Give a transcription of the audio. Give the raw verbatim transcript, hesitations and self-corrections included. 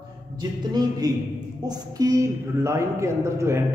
जितनी भी उफ़की लाइन के अंदर जो।